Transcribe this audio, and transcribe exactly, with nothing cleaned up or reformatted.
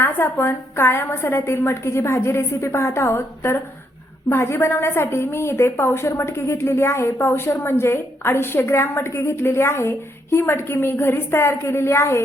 आज आपण काळ्या मसाल्यातील मटकीची भाजी रेसिपी पाहत आहोत. तर भाजी बनवण्यासाठी मी इथे पावशर मटकी घेतलेली आहे. पावशर म्हणजे अडीचशे ग्रॅम मटकी घेतलेली आहे. ही मटकी मी घरीच तयार केलेली आहे.